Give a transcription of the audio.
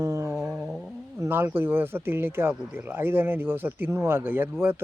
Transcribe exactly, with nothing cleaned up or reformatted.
ನಾಲ್ಕು ದಿವಸ ತಿನ್ನಲಿಕ್ಕೆ ಆಗುವುದಿಲ್ಲ. ಐದನೇ ದಿವಸ ತಿನ್ನುವಾಗ ಯದ್ವಾ.